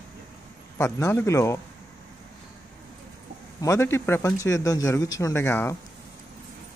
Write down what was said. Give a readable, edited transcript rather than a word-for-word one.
14లో మొదటి ప్రపంచ యుద్ధం జరుగుతుండగా.